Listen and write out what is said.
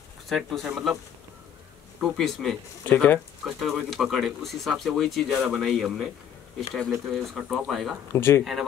Set to set मतलब 2 piece में ठीक है, कस्टमर की पकड़ है उस हिसाब से वही चीज़ ज़्यादा बनाई है हमने। इस टाइप लेते हुए उसका टॉप आएगा जी।